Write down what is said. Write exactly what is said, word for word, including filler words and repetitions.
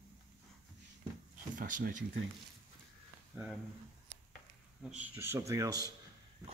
It's a fascinating thing. Um, that's just something else.